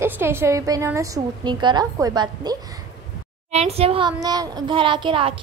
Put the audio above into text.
Stationery पे इन्होंने suit नहीं करा, कोई बात नहीं। फ्रेंड्स जब हमने घर आके राखी।